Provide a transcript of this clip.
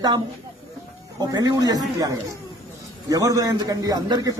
ఓ పెళ్లి కూడా చేసి తీయాలి కదా. ఎవరిదో ఎందుకండి, అందరికీ.